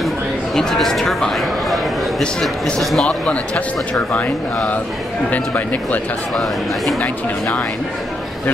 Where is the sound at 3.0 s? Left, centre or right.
Centre.